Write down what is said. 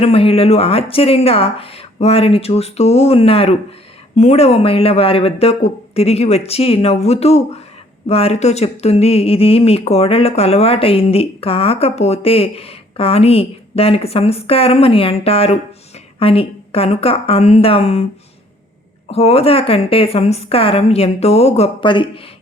మహిళలు ఆశ్చర్యంగా వారిని చూస్తూ ఉన్నారు. మూడవ మహిళ వారి వద్దకు తిరిగి వచ్చి నవ్వుతూ వారితో చెప్తుంది, ఇది మీ కోడళ్లకు అలవాటయింది, కాకపోతే కానీ దానికి సంస్కారం అని అంటారు అని. కనుక అందం, హోదా కంటే సంస్కారం ఎంతో గొప్పది.